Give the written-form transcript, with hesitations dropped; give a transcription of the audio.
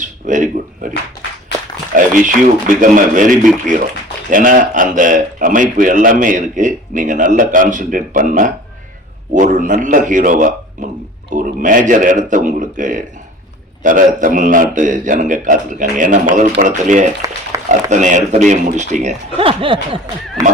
Very good, very good. I wish you become a very big hero. ஏன்னா அந்த அமைப்பு எல்லாமே இருக்குது. நீங்கள் நல்லா கான்சென்ட்ரேட் பண்ணால் ஒரு நல்ல ஹீரோவாக ஒரு மேஜர் இடத்த உங்களுக்கு தர தமிழ்நாட்டு ஜனங்க காத்திருக்காங்க. ஏன்னா முதல் படத்துலேயே அத்தனை இடத்துலையே முடிச்சிட்டீங்க.